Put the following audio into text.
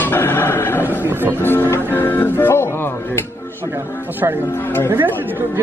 Oh, dude. Okay, let's try it again. Maybe I should go get.